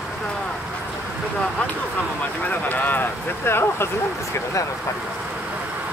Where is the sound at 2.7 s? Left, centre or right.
Left.